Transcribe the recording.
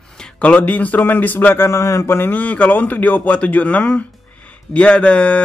Kalau di instrumen di sebelah kanan handphone ini, kalau untuk di Oppo A76 dia ada